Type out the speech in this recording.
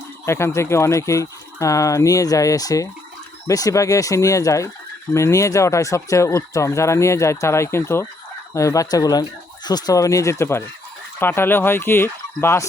এখান থেকে অনেকেই নিয়ে যায় এসে, বেশিরভাগই এসে নিয়ে যায়। নিয়ে যাওয়াটাই সবচেয়ে উত্তম। যারা নিয়ে যায় তারাই কিন্তু বাচ্চাগুলো সুস্থভাবে নিয়ে যেতে পারে। পাঠালে হয় কি, বাস।